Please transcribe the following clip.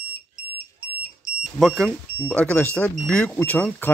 Bakın arkadaşlar, büyük uçan.